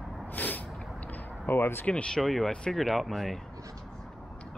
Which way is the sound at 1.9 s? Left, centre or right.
Centre.